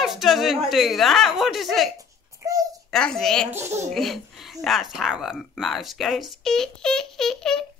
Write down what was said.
Mouse doesn't do that. What is it? That's it. That's how a mouse goes.